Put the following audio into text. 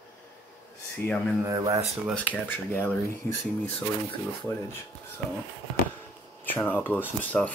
See, I'm in the Last of Us capture gallery. You see me sorting through the footage. So, trying to upload some stuff.